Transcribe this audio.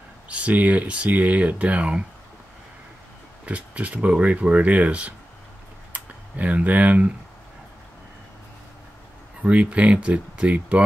CA it down, just about right where it is, and then repaint the